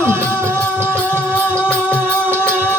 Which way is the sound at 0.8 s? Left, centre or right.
Left.